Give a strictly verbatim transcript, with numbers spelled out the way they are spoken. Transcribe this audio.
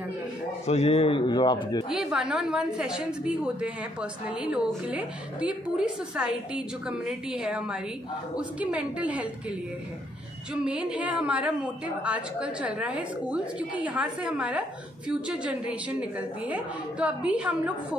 तो ये जो आप ये one on one sessions भी होते हैं पर्सनली लोगों के लिए, तो ये पूरी सोसाइटी जो कम्युनिटी है हमारी उसकी मेंटल हेल्थ के लिए है। जो मेन है हमारा मोटिव आजकल चल रहा है स्कूल्स, क्योंकि यहाँ से हमारा फ्यूचर जनरेशन निकलती है। तो अभी हम लोग।